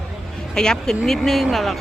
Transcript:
ขยับขึ้นนิดนึงแล้วล่ะ